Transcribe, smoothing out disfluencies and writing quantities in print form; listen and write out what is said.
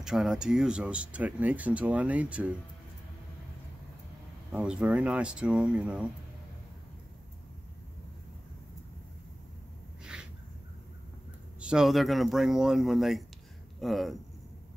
I try not to use those techniques until I need to. I was very nice to them, you know. So they're going to bring one when they